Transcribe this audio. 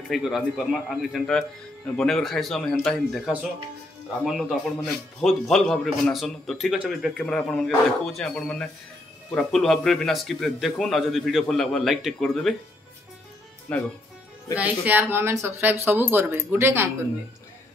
ଖାଇକରି ରାନ୍ଧି ପାରମା। ଆମେ ଯେନ୍ଟା ବନେଇ କରି ଖାଇସୁଁ, ଆମେ ହେନ୍ତା ହିଁ ଦେଖାସୁଁ। ଆମର୍ନୁ ତ ଆପଣମାନେ ବହୁତ ଭଲ୍ ଭାବରେ ବନାସନ୍। ତ ଠିକ୍ ଅଛେ, ମୁଇଁ ବ୍ୟାକ୍ କ୍ୟାମେରା ଆପଣମାନକେ ଦେଖଉଛେ, ଆପଣମାନେ ପୁରା ଫୁଲ୍ ଭାବରେ ବିନା ସ୍କିପ୍ରେ ଦେଖୁନ୍। ଆଉ ଯଦି ଭିଡ଼ିଓ ଭଲ୍ ଲାଗ୍ବା, ଲାଇକ୍ ଟିକେ କରିଦେବେ ନା ଗୋ? Like, share, comment, subscribe ସବୁ କରବେ, ଗୁଟେ କାଁ କରବେ?